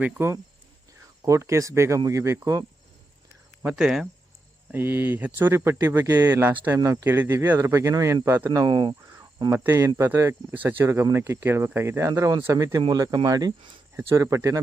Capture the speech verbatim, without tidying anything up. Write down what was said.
ಬೇಕು, court case ಬೇಗ ಮುಗಿಬೇಕು. ಮತ್ತು ಈ ಹೆಚ್ಚುವರಿ ಪಟ್ಟಿ ಬಗ್ಗೆ ಲಾಸ್ಟ್ ಟೈಮ್ ನಾವು ಕೇಳಿದ್ದೀವಿ. ಅದ್ರ ಬಗ್ಗೆನೂ ಏನಪ್ಪ ಅಂದ್ರೆ ನಾವು ಮತ್ತೆ ಏನಪ್ಪ ಅಂದರೆ ಸಚಿವರ ಗಮನಕ್ಕೆ ಕೇಳಬೇಕಾಗಿದೆ. ಅಂದರೆ ಒಂದು ಸಮಿತಿ ಮೂಲಕ ಮಾಡಿ ಹೆಚ್ಚುವರಿ ಪಟ್ಟಿನ.